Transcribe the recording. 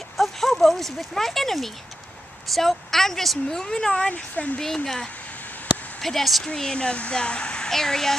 Of hobos with my enemy. So I'm just moving on from being a pedestrian of the area.